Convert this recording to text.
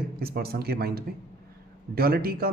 इस पर्सन के माइंड में। ड्युअलिटी का।